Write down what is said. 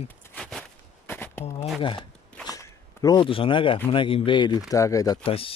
Oh, äge. Loodus on äge, ma nägin veel ühte ägedat asja.